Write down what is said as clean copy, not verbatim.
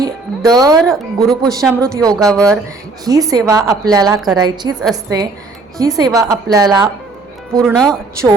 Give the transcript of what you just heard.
दर गुरुपुष्यामृत योगावर ही सेवा आपल्याला करायचीच असते. ही सेवा आपल्याला पूर्ण.